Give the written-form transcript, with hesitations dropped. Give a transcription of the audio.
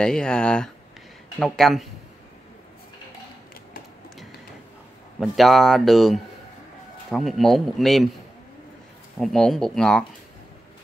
Để nấu canh. Mình cho đường khoảng một muỗng bột nêm, một muỗng bột ngọt.